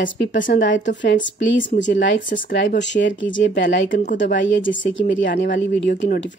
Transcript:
Recipe पसंद आए तो फ्रेंड्स प्लीज़ मुझे लाइक, सब्सक्राइब और शेयर कीजिए। बेल आइकन को दबाइए जिससे कि मेरी आने वाली वीडियो की नोटिफिकेशन।